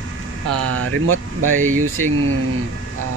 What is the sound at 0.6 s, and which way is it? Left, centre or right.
Speech, right.